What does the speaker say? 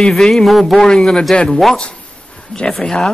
TV, more boring than a dead what? Geoffrey Howe.